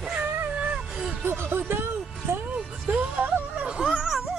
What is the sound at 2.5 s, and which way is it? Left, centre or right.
Music, right.